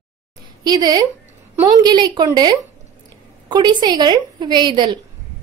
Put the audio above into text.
இது மூங்கிலை கொண்டு குடிசைகள் வேய்தல்.